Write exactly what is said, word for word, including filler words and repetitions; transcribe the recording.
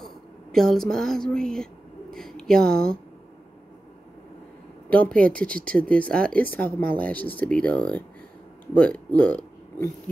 Y'all, is my eyes red? Y'all, don't pay attention to this. I, it's time for my lashes to be done. But look.